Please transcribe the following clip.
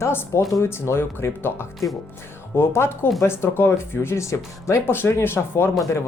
Та спотовою ціною криптоактиву. У випадку безстрокових ф'ючерсів найпоширеніша форма.